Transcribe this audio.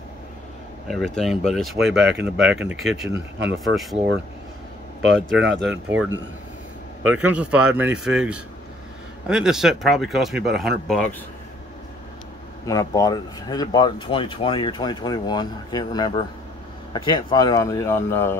Everything, but it's way back in the back in the kitchen on the first floor. But they're not that important. But it comes with 5 minifigs. I think this set probably cost me about 100 bucks when I bought it. I either bought it in 2020 or 2021. I can't remember. I can't find it on